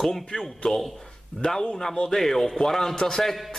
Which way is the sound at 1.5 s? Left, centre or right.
Centre.